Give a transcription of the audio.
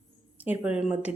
এরপর এর মধ্যে।